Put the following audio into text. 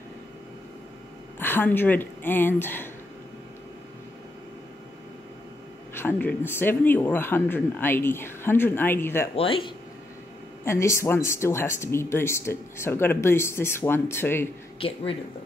100 and 170 or 180. 180 that way. And this one still has to be boosted. So we've got to boost this one to get rid of them.